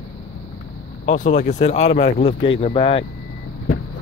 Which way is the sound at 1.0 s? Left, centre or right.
Left.